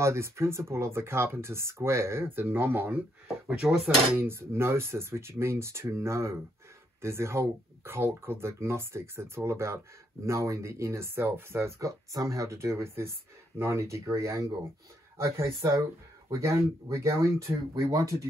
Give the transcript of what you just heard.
This principle of the carpenter's square, the gnomon, which also means gnosis, which means to know. There's a whole cult called the Gnostics. It's all about knowing the inner self. So it's got somehow to do with this 90-degree angle. Okay, so we want to